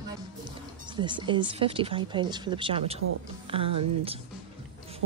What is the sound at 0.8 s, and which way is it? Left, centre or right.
Speech, centre.